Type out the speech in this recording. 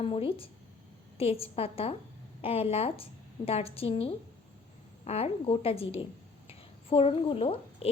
মরিচ, তেজপাতা, এলাচ, দারচিনি আর গোটা জিরে। ফোড়নগুলো।